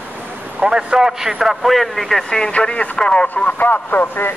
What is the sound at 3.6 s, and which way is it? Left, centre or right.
Speech, left.